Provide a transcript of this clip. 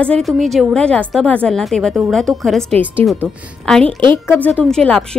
जरी तुम्ही जेवढा जास्त भाजाल ना तेव्हा तेवढा तो खरंच टेस्टी होतो. आणि 1 कप जर तुमची लापशी